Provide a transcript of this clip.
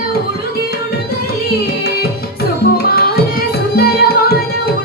ಉಡುಗೆಯುಡುತ್ತಲೇ ಸುಕುಮಾರ ಸುಂದರವಾದ.